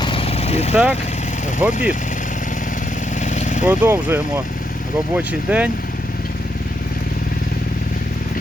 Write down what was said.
І так, обід. Продовжуємо робочий день.